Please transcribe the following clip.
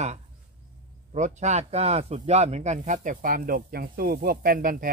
รสชาติก็สุดยอดเหมือนกันครับ แต่ความดกยังสู้พวกแป้นบ้านแพ้